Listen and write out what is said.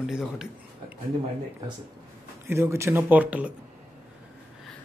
ఇది ఒకటి, ఇది ఒక చిన్న పోర్టల్.